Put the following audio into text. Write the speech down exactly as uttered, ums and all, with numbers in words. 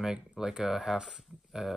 Make like a half uh,